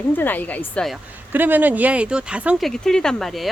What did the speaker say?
힘든 아이가 있어요. 그러면은 이 아이도 다 성격이 틀리단 말이에요.